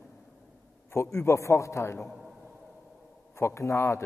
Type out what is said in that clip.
Vor Übervorteilung, vor Gnade.